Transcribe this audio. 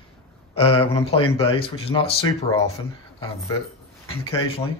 When I'm playing bass, which is not super often, but occasionally.